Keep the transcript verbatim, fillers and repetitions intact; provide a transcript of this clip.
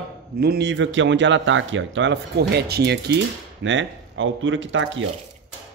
No nível aqui onde ela tá aqui, ó. Então ela ficou retinha aqui, né? A altura que tá aqui, ó.